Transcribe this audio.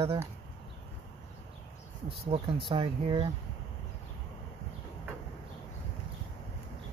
Let's look inside here.